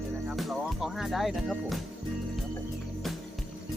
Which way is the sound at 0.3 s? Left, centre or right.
Centre.